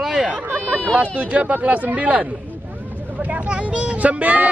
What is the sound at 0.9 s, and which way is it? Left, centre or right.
Speech, right.